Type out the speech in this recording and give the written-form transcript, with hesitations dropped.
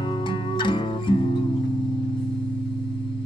(no speech)